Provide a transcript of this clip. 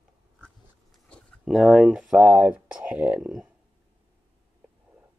9, 5, 10.